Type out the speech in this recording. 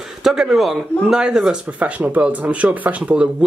Don't get me wrong, neither of us are professional builders. I'm sure a professional builder